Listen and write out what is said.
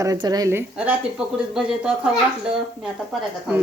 करायचं राहिले. रात्री पकडीत भजे तो खाऊ घातलं, मी आता पराठा खाऊ.